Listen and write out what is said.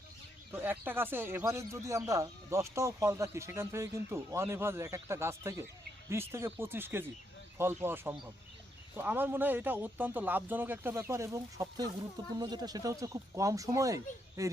তো একটা গাছে এভারেজ যদি আমরা 10টাও ফল রাখি, সেখান থেকে কিন্তু অন এভারেজ এক একটা গাছ থেকে 20 থেকে 25 কেজি ফল পাওয়া সম্ভব। তো আমার মনে হয় এটা অত্যন্ত লাভজনক একটা ব্যাপার এবং সবথেকে গুরুত্বপূর্ণ যেটা, সেটা হচ্ছে খুব কম সময়েই এই।